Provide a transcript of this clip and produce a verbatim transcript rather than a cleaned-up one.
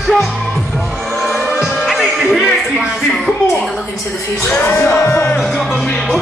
I need to hear D C. Come on. Take a look into the future.